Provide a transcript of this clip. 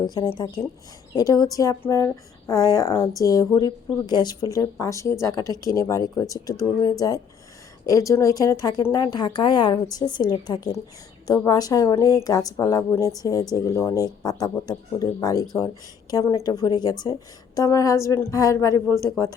ওইখানে থাকেন। এটা হচ্ছে আপনার যে হরিপুর গ্যাস ফিল্ডের পাশে জায়গাটা কিনে বাড়ি করেছে, একটু দূর হয়ে যায়, এর জন্য এখানে থাকেন না, ঢাকায় আর হচ্ছে সিলেট থাকেন। তো বাসায় অনেক গাছপালা বুনেছে, যেগুলো অনেক পাতা পোতা পড়ে বাড়িঘর কেমন একটা ভরে গেছে। তো আমার হাজব্যান্ড ভাইয়ের বাড়ি বলতে কথা।